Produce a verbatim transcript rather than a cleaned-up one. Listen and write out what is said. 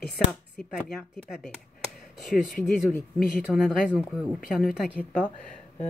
Et ça, c'est pas bien, t'es pas belle. Je suis désolée, mais j'ai ton adresse, donc euh, au pire, ne t'inquiète pas.